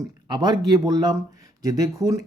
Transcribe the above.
আবার গিয়ে বললাম যে দেখুন,